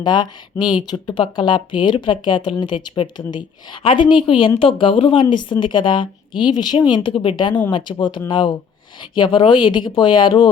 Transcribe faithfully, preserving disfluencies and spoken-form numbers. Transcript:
నీ చుట్టుపక్కల పేరు ప్రఖ్యాతులను తెచ్చిపెడుతుంది. అది నీకు ఎంతో గౌరవాన్ని ఇస్తుంది కదా. ఈ విషయం ఎందుకు బిడ్డ నువ్వు మర్చిపోతున్నావు? ఎవరో ఎదిగిపోయారు.